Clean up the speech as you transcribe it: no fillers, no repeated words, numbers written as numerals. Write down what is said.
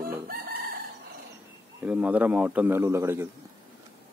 உள்ளது. இது மதுரை மாவட்டம் மேலூரில் கிடைக்கிது.